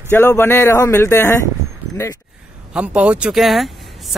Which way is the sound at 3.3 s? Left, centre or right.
Centre.